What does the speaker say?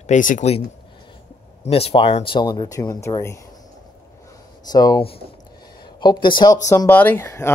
Basically misfire on cylinder 2 and 3. So hope this helps somebody.